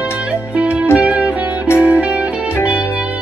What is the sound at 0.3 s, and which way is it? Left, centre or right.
Music, right.